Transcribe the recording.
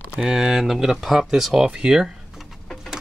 And I'm going to pop this off here.